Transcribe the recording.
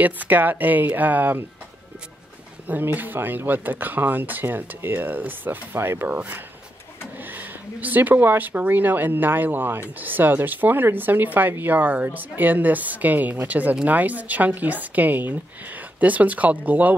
It's got a, let me find what the content is, the fiber. Superwash, merino, and nylon. So there's 475 yards in this skein, which is a nice chunky skein. This one's called Glow.